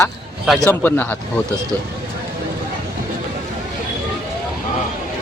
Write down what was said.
संपन्न होत असतो.